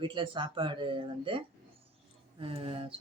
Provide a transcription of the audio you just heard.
வீட்டில் சாப்பாடு வந்து.